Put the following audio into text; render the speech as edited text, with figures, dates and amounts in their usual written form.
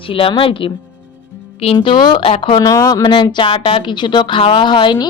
ছিলাম আর কি। কিন্তু এখনও মানে চাটা কিছু তো খাওয়া হয়নি।